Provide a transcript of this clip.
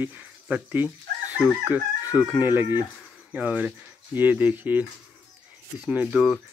पत्ती सूखने लगी। और ये देखिए इसमें दो।